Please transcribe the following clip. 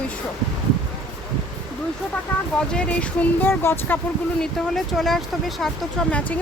200 টাকা গজের এই সুন্দর গজ কাপড়গুলো নিতে হলে চলে আসতে হবে সার্থ ম্যাচিং।